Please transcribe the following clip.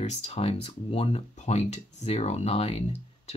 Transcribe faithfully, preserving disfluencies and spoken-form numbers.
Times one point zero nine to